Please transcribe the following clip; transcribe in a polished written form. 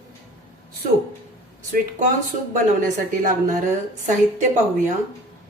Soup. Sweetcorn soup बनवण्यासाठी लागणारं साहित्य पाहूया.